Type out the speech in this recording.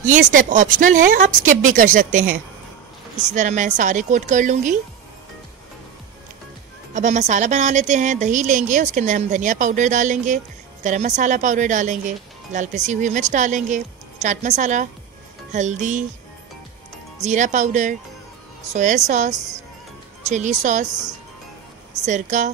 ये step optional है, आप स्किप भी कर सकते हैं। इसी तरह मैं सारे कोट कर लूँगी। अब हम मसाला बना लेते हैं। दही लेंगे, उसके अंदर हम धनिया पाउडर डालेंगे, गरम मसाला पाउडर डालेंगे, लाल पिसी हुई मिर्च डालेंगे, चाट मसाला, हल्दी, ज़ीरा powder, soya sauce, chilli sauce, सिरका।